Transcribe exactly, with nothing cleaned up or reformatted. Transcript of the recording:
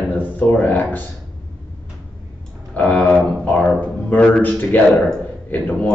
And the thorax um, are merged together into one.